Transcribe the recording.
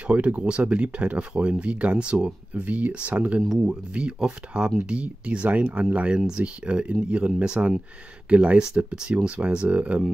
Heute großer Beliebtheit erfreuen, wie Ganzo, wie Sanrenmu, wie oft haben die Designanleihen sich in ihren Messern geleistet, beziehungsweise